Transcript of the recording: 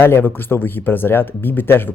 Далі я використовую гіперзаряд, Бібі теж.